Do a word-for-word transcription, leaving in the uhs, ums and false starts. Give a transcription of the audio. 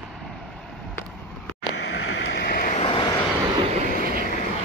(no speech)